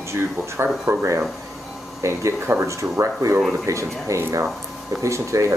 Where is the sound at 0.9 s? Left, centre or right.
Right.